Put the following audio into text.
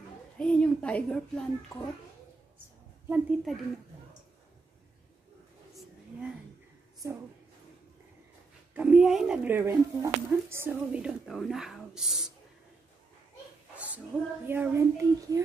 Ayan yung tiger plant ko. So, plantita din ako. So, ayan. So, kami ay nagre-rent lamang. So, we don't own a house. So, we are renting here.